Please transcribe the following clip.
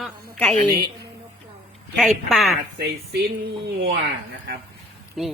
ไก่ อันนี้ ไก่ป่า ใส่ซี้นงัวนะครับ นี่